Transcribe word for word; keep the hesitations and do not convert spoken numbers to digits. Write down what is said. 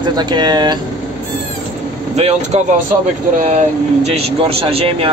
Takie wyjątkowe osoby, które gdzieś gorsza ziemia.